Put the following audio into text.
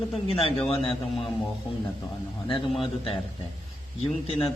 Itong ginagawa na itong mga mokong na to, ano, na itong mga Duterte, yung